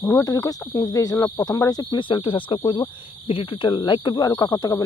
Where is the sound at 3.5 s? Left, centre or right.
Left.